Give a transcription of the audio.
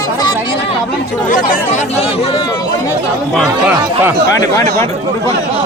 పాండి పాండి పాండి.